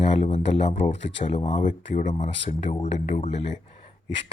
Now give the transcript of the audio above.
എന്തെല്ലാം പ്രവർത്തിച്ചാലും ആ വ്യക്തിയുടെ മനസ്സിന്റെ ഉള്ളിന്റെ ഉള്ളിലെ ഇഷ്ടം.